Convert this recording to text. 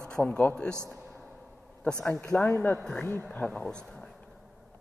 Von Gott ist, dass ein kleiner Trieb heraustreibt.